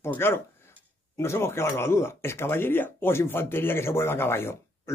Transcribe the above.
Porque claro, nos hemos quedado con la duda, ¿es caballería o es infantería que se mueve a caballo?